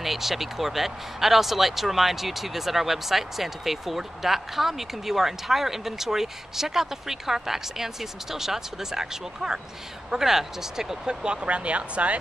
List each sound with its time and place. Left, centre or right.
0.0 s speech: centre
11.2 s speech: right